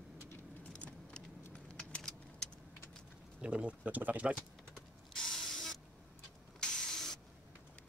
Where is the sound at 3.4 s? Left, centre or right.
Centre.